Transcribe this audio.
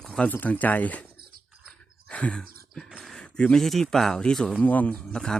ความสุขทางใจ คือไม่ใช่ที่เปล่าที่สวนมะม่วงราคา